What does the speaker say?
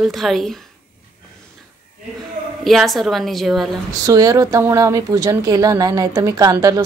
थाळी या सर्वांनी जेवायला. सुयर होता म्हणून आम्ही पूजन केलं नाही, नाही तर मी कांदा.